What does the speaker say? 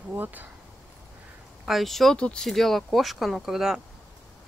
Вот. А еще тут сидела кошка, но когда